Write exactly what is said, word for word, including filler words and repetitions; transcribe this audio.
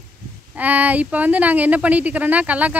இப்போ வந்து நாங்கள் என்ன பண்ணிட்டு இருக்கிறோன்னா, கடலக்காய்.